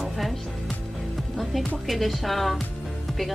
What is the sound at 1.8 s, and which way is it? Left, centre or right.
Speech, centre.